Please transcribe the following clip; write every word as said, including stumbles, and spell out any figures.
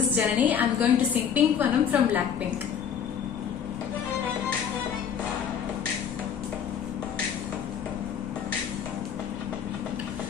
Is Janani. I'm going to sing Pink Venom from Blackpink.